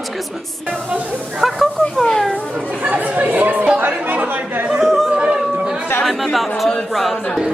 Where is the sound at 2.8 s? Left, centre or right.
Right.